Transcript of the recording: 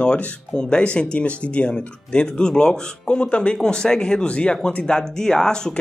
Menores, com 10 centímetros de diâmetro dentro dos blocos, como também consegue reduzir a quantidade de aço que